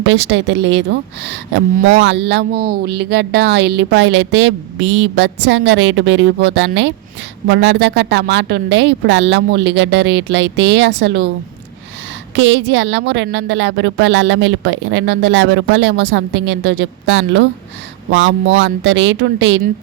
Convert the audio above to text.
Paste అయితే లేదు. అమ్మో అల్లము, ఉల్లిగడ్డ, ఎల్లిపాయలు అయితే బీభత్సంగా రేటు పెరిగిపోతున్నాయి. మొన్నటిదాకా టమాటా ఉండే, ఇప్పుడు అల్లము ఉల్లిగడ్డ రేట్లు అయితే అసలు కేజీ అల్లము 250 రూపాయలు, అల్లం వెల్లిపాయ 250 రూపాయలు ఏమో సంథింగ్ ఎంతో చెప్తాను. వామ్మో అంత రేటు ఉంటే.